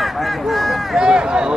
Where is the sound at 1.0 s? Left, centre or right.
Right.